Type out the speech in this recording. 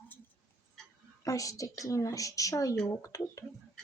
Ось такий наш чайок тут.